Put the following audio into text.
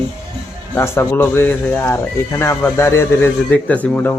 রাস্তা ব্লক হয়ে গেছে। আর এখানে আমরা দাঁড়িয়ে দাঁড়িয়ে যে দেখতেছি মোটামুটি।